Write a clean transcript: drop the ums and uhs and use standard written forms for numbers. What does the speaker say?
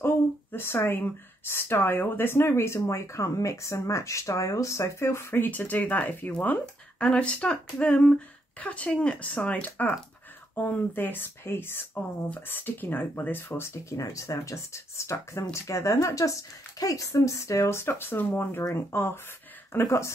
All the same style. There's no reason why you can't mix and match styles, so feel free to do that if you want. And I've stuck them cutting side up on this piece of sticky note. Well, there's four sticky notes there. I've just stuck them together, and that just keeps them still, stops them wandering off. And I've got